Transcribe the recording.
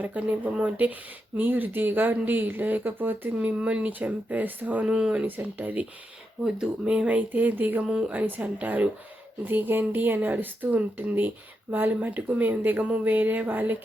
దొరకనివ్వము అంటే, మీరు దిగండి లేకపోతే మిమ్మల్ని చంపేస్తాను అనేసి అంటుంది. వద్దు మేమైతే దిగము అనేసి అంటారు. దిగండి అని అరుస్తూ ఉంటుంది. వాళ్ళు మటుకు మేము దిగము, వేరే వాళ్ళకి.